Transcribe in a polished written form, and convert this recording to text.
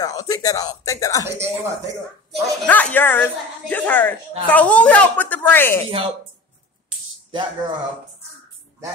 Take that off. Take that off. Take that one. Take it. Not yours. Just hers. So who helped with the bread? He helped. That girl helped.